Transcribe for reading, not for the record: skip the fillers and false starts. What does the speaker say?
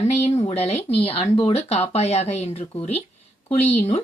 அன்னையின் உடலை நீ அன்போடு காப்பாயாக என்று கூறி குழியினுள்.